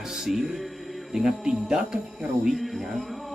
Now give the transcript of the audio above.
Dengan tindakan heroiknya.